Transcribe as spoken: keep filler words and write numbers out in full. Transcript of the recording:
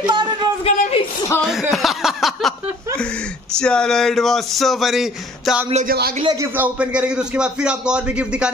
Thought it was gonna be so good. चलो, it was so funny. तो हम लोग जब अगले गिफ्ट ओपन करेंगे तो उसके बाद फिर आपको और भी गिफ्ट दिखाने।